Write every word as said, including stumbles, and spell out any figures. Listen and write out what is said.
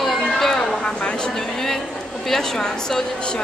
对，我还蛮喜欢，因为我比较喜欢收集，喜欢。